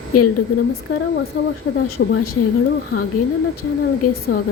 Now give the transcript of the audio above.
ಎಲ್ರಿಗೂ ನಮಸ್ಕಾರ, ಹೊಸ ವರ್ಷದ ಶುಭಾಶಯಗಳು. ಹಾಗೆ ನನ್ನ ಚಾನಲ್ಗೆ ಸ್ವಾಗತ.